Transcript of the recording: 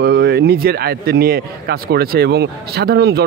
নিজের আয়ত্তে নিয়ে কাজ করেছে এবং সাধারণ।